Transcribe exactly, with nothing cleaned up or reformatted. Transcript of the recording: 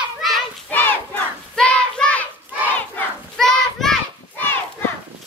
Fair play! Fair play! Fair play!